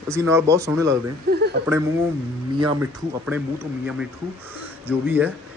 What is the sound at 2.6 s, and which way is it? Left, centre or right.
Speech, centre.